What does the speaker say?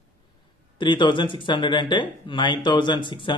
3600 అంటే 9600.